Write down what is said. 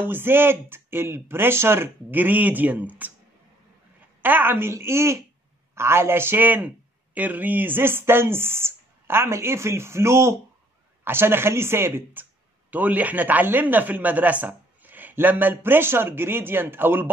زاد ال pressure gradient اعمل إيه علشان ال resistance، اعمل إيه في ال flow عشان اخليه ثابت؟ تقول لي إحنا اتعلمنا في المدرسة لما ال pressure gradient أو.